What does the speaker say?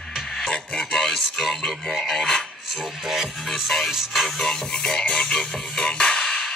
I put ice can them on. So bad miss ice can them.